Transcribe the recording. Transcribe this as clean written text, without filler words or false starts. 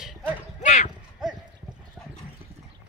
Now!